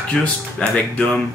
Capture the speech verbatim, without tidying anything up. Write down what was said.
Marcus avec Dom.